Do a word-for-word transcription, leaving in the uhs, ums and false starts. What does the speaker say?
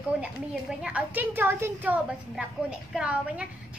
កូនអ្នកមានវិញឲ្យចេញចូលចេញចូលបើសម្រាប់កូនអ្នកក្រវិញ។